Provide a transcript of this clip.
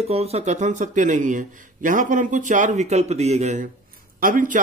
कौन सा कथन सत्य नहीं है। यहां पर हमको चार विकल्प दिए गए हैं। अब इन चार